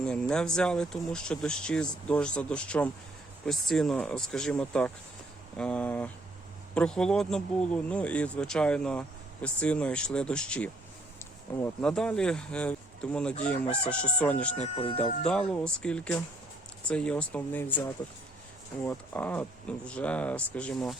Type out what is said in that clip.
Не взяли, тому що дощі, дощ за дощом постійно, скажімо так, прохолодно було, ну і, звичайно, постійно йшли дощі. От. Надалі, тому надіємося, що соняшник пройде вдало, оскільки це є основний взяток. От. А вже, скажімо,